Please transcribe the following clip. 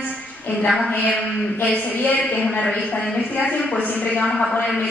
Entramos en Elsevier, que es una revista de investigación, pues siempre que vamos a poner